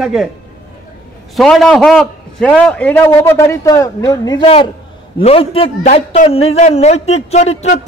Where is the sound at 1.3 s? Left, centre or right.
Centre.